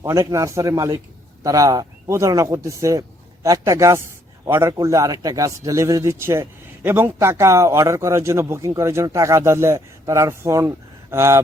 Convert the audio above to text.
অনেক নার্সারির মালিক তারা প্রতারণা করতেছে, একটা গাছ অর্ডার করলে আরেকটা গাছ ডেলিভারি দিচ্ছে এবং টাকা অর্ডার করার জন্য, বুকিং করার জন্য টাকা দিলে তারা আর ফোন।